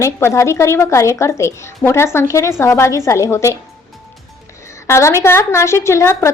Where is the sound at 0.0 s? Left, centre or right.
Left.